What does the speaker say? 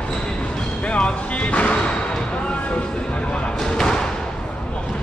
编号7。